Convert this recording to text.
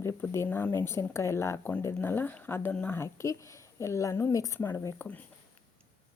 ಪುದೀನ, ಮೆಣಸಿನ್ಕಾಯಿ ಎಲ್ಲ ಹಾಕ್ಕೊಂಡಿದ್ನಲ್ಲ, ಅದನ್ನು ಹಾಕಿ ಎಲ್ಲನೂ ಮಿಕ್ಸ್ ಮಾಡಬೇಕು.